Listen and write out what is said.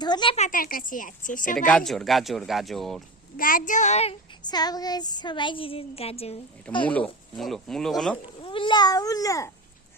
ধনে পাতার কাছে যাচ্ছে। এটা গাজর, গাজর, গাজর। গাজর, সবাই জিনিস গাজর। এটা মূলো, মূলো, মূলো বলো। উলা উলা।